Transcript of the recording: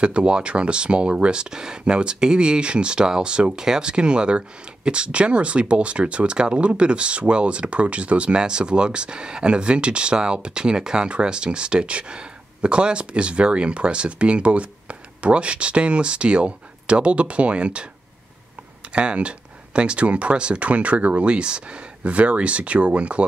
Fit the watch around a smaller wrist. Now it's aviation style, so calfskin leather. It's generously bolstered, so it's got a little bit of swell as it approaches those massive lugs, and a vintage style patina contrasting stitch. The clasp is very impressive, being both brushed stainless steel, double deployant, and, thanks to impressive twin trigger release, very secure when closed.